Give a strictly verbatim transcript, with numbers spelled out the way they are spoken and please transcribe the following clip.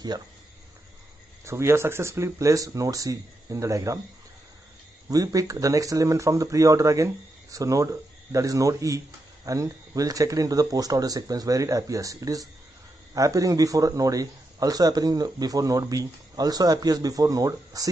Here. So we have successfully placed node C in the diagram. We pick the next element from the pre-order again. So node, that is node E, and we'll check it into the post-order sequence where it appears. It is appearing before node A, also appearing before node B, also appears before node C.